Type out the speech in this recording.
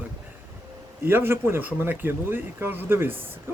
І я вже зрозумів, що мене кинули, і кажу: дивись,